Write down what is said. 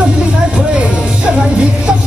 来推，向来一。